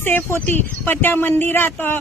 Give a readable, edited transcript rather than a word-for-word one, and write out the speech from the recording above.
Safe होती, पण त्या मंदिरात.